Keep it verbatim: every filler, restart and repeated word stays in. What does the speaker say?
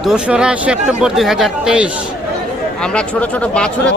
দোসরা সেপ্টেম্বর দুই হাজার তেইশ। আমরা ছোট ছোট বাছুরের।